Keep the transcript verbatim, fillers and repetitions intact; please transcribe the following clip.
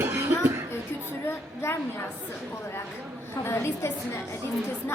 Dünya e, Kültürel Mirası olarak e, listesine listesine.